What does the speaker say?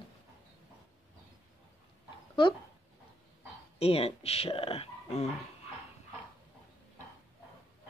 Oop. Ayan siya.